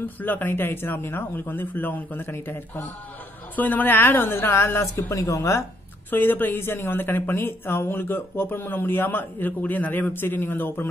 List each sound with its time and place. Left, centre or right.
0.2 s a woman's voice: left
6.0 s a woman's voice: left